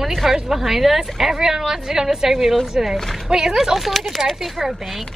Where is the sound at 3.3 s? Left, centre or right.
Centre.